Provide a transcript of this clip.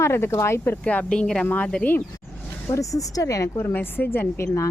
மாறதுக்கு வாய்ப்பு இருக்குது அப்படிங்கிற மாதிரி ஒரு சிஸ்டர் எனக்கு ஒரு மெசேஜ் அனுப்பியிருந்தாங்க.